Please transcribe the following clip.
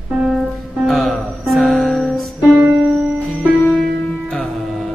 二三四，一二。